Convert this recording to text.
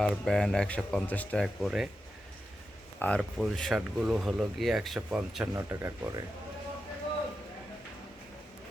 আর pant 150 টাকা করে, আর ফুল শার্টগুলো হলো গিয়ে 155 টাকা করে।